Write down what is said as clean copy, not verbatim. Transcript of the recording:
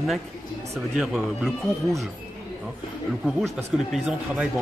Neck, ça veut dire le cou rouge. Hein. Le cou rouge parce que les paysans travaillent dans